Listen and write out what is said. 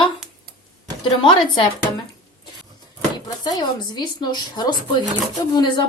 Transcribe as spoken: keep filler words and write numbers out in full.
Трьома рецептами. І про це я вам, звісно ж, розповім. Тому не забудьте.